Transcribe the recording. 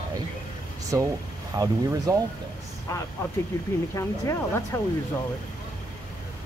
Okay. So how do we resolve this? I'll take you to Pima County Jail. That's how we resolve it.